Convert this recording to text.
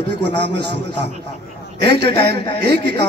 को नाम है सुरता। एट ए टाइम एक ही काम।